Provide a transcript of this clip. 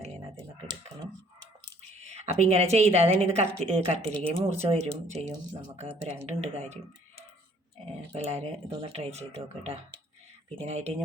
അതിൽ നിന്നൊക്കെ എടുക്കണം. അപ്പോൾ ഇങ്ങനെ ചെയ്താൽ തന്നെ ഇത് കത്തിരിക്കയും മൂർച്ച വരും ചെയ്യും നമുക്ക്. അപ്പോൾ രണ്ടുണ്ട് കാര്യം. അപ്പോൾ എല്ലാവരും ഇതൊന്ന് ട്രൈ ചെയ്ത് നോക്ക് കേട്ടോ. ഇതിനായിട്ട്.